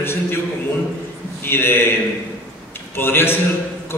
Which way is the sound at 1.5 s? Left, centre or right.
Left.